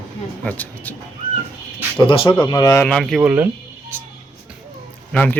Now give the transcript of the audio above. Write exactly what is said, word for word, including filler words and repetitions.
হ্যাঁ। আচ্ছা আচ্ছা। তো দর্শক, আপনারা নাম কি বললেন? নাম কি?